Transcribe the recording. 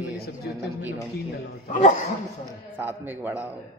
सब्जी होती है उसमें नमकीन नमकीन डला होता है। साथ में एक वड़ा हो।